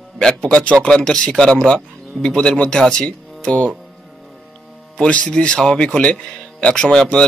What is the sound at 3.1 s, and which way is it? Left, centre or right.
Speech, left.